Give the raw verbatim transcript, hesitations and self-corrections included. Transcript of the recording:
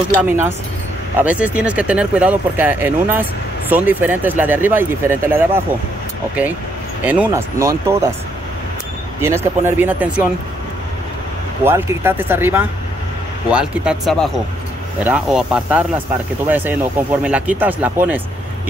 Láminas. A veces tienes que tener cuidado porque en unas son diferentes la de arriba y diferente la de abajo, ¿ok? En unas, no en todas. Tienes que poner bien atención cuál quitaste arriba, cuál quitaste abajo, ¿verdad? O apartarlas para que tú vayas viendo. Conforme la quitas, la pones.